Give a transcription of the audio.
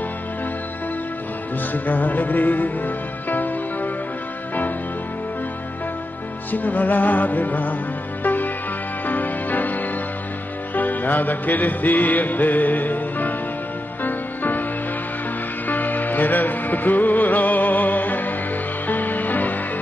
Todo sin alegría, sin una lágrima, nada que decirte en el futuro.